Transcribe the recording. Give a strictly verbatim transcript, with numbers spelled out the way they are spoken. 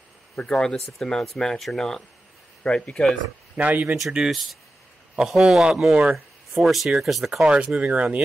regardless if the mounts match or not, right? Because now you've introduced a whole lot more force here because the car is moving around the